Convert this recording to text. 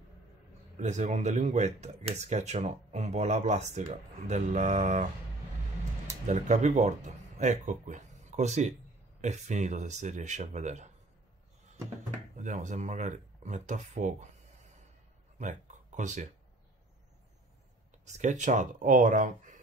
Le seconde linguette che schiacciano un po' la plastica del capicordo. Ecco qui, così è finito, se si riesce a vedere. Vediamo se magari metto a fuoco. Ecco, così. Schiacciato. Ora.